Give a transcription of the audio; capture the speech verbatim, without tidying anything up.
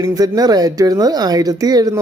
സെറ്റിന് റേറ്റ് വരുന്നത് ആയിരത്തി എഴുന്നൂറ്.